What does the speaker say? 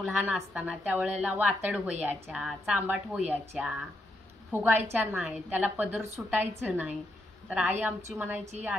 लहान असताना त्यावेळेला वातड होयाच्या, चांबाट होयाच्या, फुगायच्या नाही, त्याला पदर सुटायचं नाही. तर आई आमची म्हणायची.